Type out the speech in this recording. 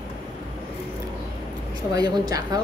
সবাই যখন চা খাও।